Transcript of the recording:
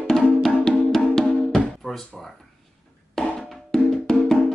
First part.